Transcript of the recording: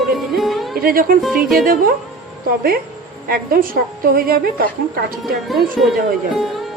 করে দিলে এটা যখন ফ্রিজে দেব তবে একদম শক্ত হয়ে যাবে, তখন কাঠিটা একদম সোজা হয়ে যাবে।